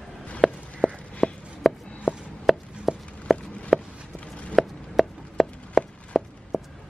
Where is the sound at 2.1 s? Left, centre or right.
Right.